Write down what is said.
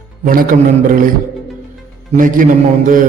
வணக்கம் நண்பர்களே. இன்றைக்கி நம்ம வந்து